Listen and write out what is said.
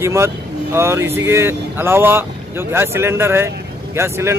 कीमत और इसी के अलावा जो गैस सिलेंडर है, गैस सिलेंडर।